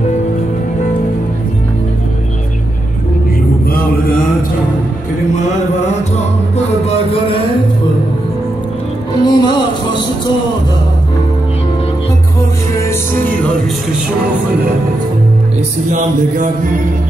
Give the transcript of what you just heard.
Je vous parle d'un temps que les moins de 20 ans ne peuvent pas connaître. Montmartre en ce temps-là accrochait ses lilas jusque sur nos fenêtres. Et ses lames dégarnies.